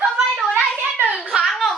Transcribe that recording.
ทำไมหนูได้แค่หนึ่งครั้งอะ